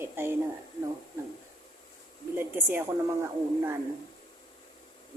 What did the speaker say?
Tayo ng ano, bilad kasi ako ng mga unan.